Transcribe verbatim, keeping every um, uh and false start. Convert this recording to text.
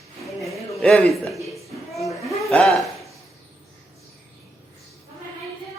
એ વિશાલ, હા.